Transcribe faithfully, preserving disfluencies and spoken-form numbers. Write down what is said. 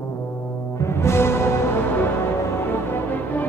(no speech)